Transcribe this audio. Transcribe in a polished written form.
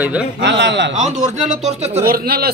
ಅಲ್ಲ ಅಲ್ಲ, ಅವ್ನು ಒರಿಜಿನಲ್ ತೋರಿಸ್ತಾರೆ. ಒರಿಜಿನಲ್.